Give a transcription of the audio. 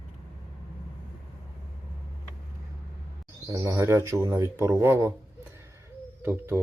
На гарячу вона відпарувало. Тобто.